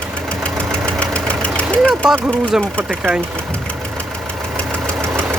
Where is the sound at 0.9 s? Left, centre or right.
Left.